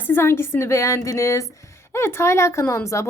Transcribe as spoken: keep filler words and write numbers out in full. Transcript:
Siz hangisini beğendiniz? Evet, hala kanalımıza abone